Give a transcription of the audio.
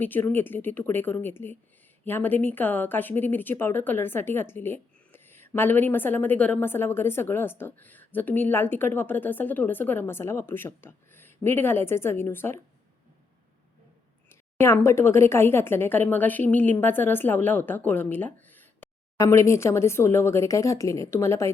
मी चिरून घेतली होती, तुकडे करून घेतले. ह्यामध्ये मी काश्मीरी मिरची पावडर कलरसाठी घातलेली आहे. मालवणी मसाल्यामध्ये गरम मसाला वगैरे सगळं असतं. जर तुम्ही लाल तिखट वापरत असाल तर थोडंसं गरम मसाला वापरू शकता. मीठ घालायचं आहे चवीनुसार. मी आंबट वगैरे काही घातलं नाही, कारण मगाशी मी लिंबाचा रस लावला होता कोळंबीला, त्यामुळे मी ह्याच्यामध्ये सोलं वगैरे काही घातले नाही. तुम्हाला पाहिजे.